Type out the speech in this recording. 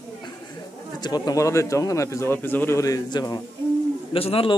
Ecche pottom borot ecchong, na pijo, pijo guri guri jebong. Besonan lo.